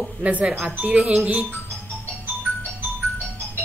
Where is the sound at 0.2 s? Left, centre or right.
Right.